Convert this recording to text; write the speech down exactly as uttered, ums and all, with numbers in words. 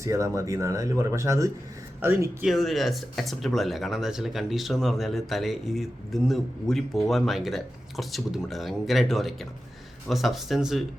ചെയ്താൽ മതി എന്നാണ് അതിൽ പറയുന്നത്. പക്ഷേ അത് അത് എനിക്ക് അത് അക്സെപ്റ്റബിൾ അല്ല. കാരണം എന്താ വെച്ചാൽ കണ്ടീഷണർ എന്ന് പറഞ്ഞാൽ തല ഈ ഇതിന്ന് ഊരി പോകാൻ ഭയങ്കര കുറച്ച് ബുദ്ധിമുട്ടാണ്, ഭയങ്കരമായിട്ട് ഉരയ്ക്കണം. അപ്പോൾ സബ്സ്റ്റൻസ്.